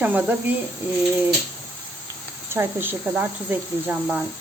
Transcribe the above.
Aşamada bir çay kaşığı kadar tuz ekleyeceğim ben.